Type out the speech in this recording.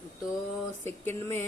तो सेकंड में।